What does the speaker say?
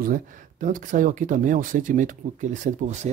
Né? Tanto que saiu aqui também o sentimento que ele sente por você.